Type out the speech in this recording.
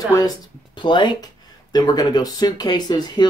Twist, plank. Then we're going to go suitcases, heel.